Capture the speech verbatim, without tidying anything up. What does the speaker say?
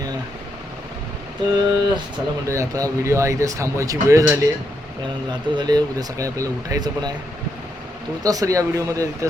तर चला मंडळी, आता व्हिडिओ हा इथेच थांबवायची वेळ झाली आहे, कारण रात्र झाली आहे. उद्या सकाळी आपल्याला उठायचं पण आहे. तुर्तास तर या व्हिडिओमध्ये इथे.